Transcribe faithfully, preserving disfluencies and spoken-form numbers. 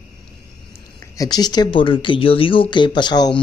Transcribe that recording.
Existe porque yo digo que he pasado.